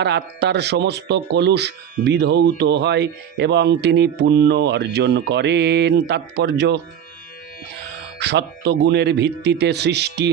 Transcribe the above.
আত্মার সমস্ত কলুষ বিধৌত হয় এবং তিনি পুণ্য অর্জন করেন। তাৎপর্য: সত্যগুণের ভিত্তিতে সৃষ্টি।